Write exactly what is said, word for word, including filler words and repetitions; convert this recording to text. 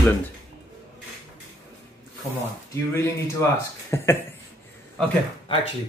England. Come on, do you really need to ask? Okay, actually.